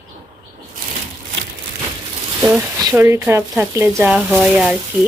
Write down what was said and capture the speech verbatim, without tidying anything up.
তো শরীর খারাপ থাকলে যা হয় আর কি।